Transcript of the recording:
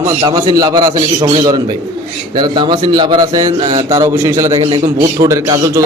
দামাসিন লাভার আছেন একটু সময় ধরেন ভাই, যারা দামাসিন লাভার আছেন তারা অবশ্যই ইনশাল্লাহ দেখেন একদম বোট ঠোঁটের কাজল চোখের।